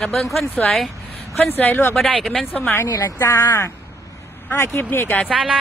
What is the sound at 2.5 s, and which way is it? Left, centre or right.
Speech, left.